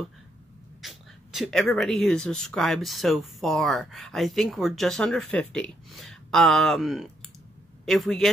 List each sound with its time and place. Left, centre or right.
0.8 s speech: centre